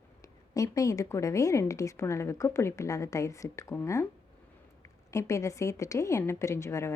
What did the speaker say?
இப்போ இது கூடவே 2 டீஸ்பூன் அளவுக்கு புளிப்பில்லாத தயிர் சேர்த்துக்கோங்க. இப்போ இதை சேர்த்துட்டு எண்ணெய் பிரிஞ்சு வர